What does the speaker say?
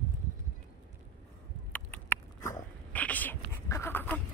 Kijk eens hier. Kom, kom, kom, kom.